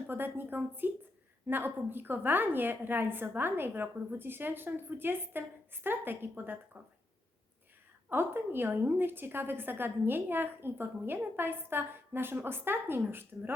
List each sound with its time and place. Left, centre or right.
0.1 s a woman's voice: right
8.1 s a woman's voice: right